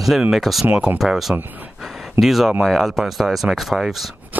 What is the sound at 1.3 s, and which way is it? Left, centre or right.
Speech, right.